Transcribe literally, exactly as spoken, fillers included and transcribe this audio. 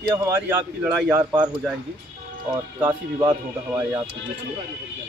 कि अब हमारी आपकी लड़ाई आर पार हो जाएगी और काफ़ी विवाद होगा हमारे आपके बीच में।